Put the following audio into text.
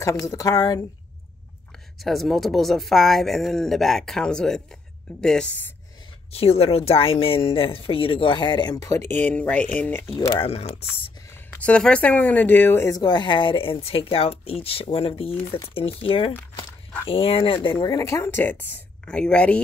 Comes with a card. So it has multiples of 5, and then the back comes with this cute little diamond for you to go ahead and put in right in your amounts. So the first thing we're going to do is go ahead and take out each one of these that's in here, and then we're going to count it. Are you ready?